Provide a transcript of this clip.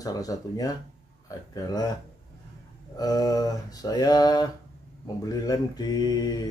Salah satunya adalah saya membeli lem di